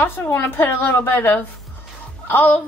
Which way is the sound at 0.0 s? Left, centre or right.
Left.